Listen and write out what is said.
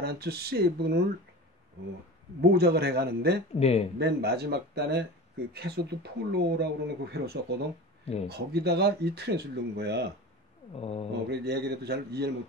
Marantz 7을 모작을 해가는데 맨 마지막 단에 그 cathode follow라고 그러는 그 회로 썼거든. 거기다가 이 trans를 넣은 거야. 그래서 얘기를 해도 잘 이해를 못.